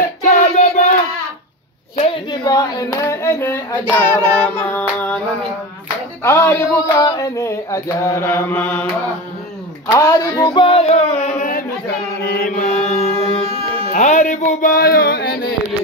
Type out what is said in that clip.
Caɓe Ba, Seydi Ba ene a jarama nani. Aribu Ba ene a jarama. Aribu Ba yo ene mi sannima. Aribu Ba yo ene.